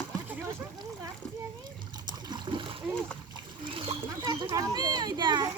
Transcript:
কাটবে ওইটা।